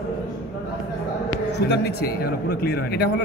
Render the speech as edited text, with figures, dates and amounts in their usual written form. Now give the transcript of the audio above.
সুতার নিচে। এখনো পুরো ক্লিয়ার হয়নি। এটা হলো।